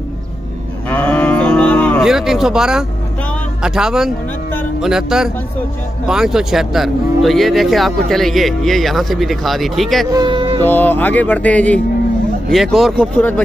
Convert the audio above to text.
0312 58 69 576। तो ये देखें आपको, चले ये यहाँ से भी दिखा दी, ठीक है। तो आगे बढ़ते हैं जी। ये एक और खूबसूरत।